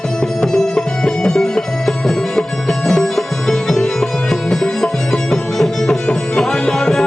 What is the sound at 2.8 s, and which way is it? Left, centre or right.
Music, centre.